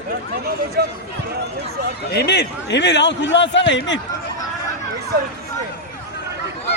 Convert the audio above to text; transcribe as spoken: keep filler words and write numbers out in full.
Tamam hocam. Emir, Emir al kullansana Emir.